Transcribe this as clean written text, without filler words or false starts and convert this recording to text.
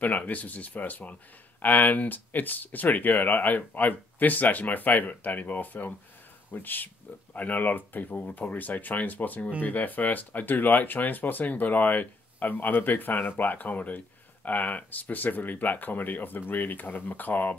But no, this was his first one. And it's really good. I this is actually my favourite Danny Boyle film, which I know a lot of people would probably say Trainspotting would be their first. I do like Trainspotting, but I'm a big fan of black comedy, specifically black comedy of the really kind of macabre.